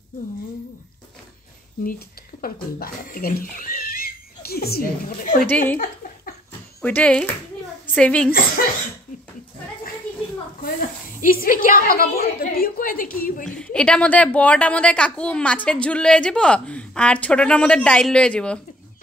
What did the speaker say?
ওইটাই ওইটাই সেভিংস। इसमें क्या होगा बोल तो পিউ কয়ে দেখি। এটার মধ্যে বড়টার মধ্যে কাকু মাছের ঝোল লয়ে যাব, আর ছোটটার মধ্যে ডাইল লয়ে যাব।